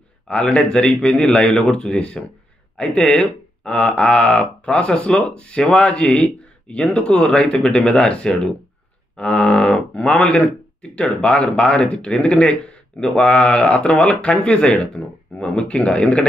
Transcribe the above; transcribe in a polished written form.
Already జరిగిపోయింది, లైవ్లో కూడా చూసేసాం. అయితే ఆ ప్రాసెస్లో శివాజీ ఎందుకు రైతు బిడ్డ మీద అరిశాడు? మామూలుగానే తిట్టాడు, బాగానే తిట్టాడు. ఎందుకంటే అతని వల్ల కన్ఫ్యూజ్ అయ్యాడు అతను ముఖ్యంగా. ఎందుకంటే.